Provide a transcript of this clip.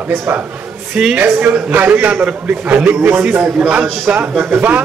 N'est-ce pas? Si le président de la République en exercice, en tout cas, va.